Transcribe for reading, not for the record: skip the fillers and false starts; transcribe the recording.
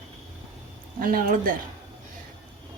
અને હળદર.